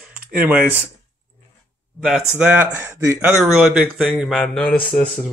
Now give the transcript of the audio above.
Anyways, that's that. The other really big thing, you might have noticed this, is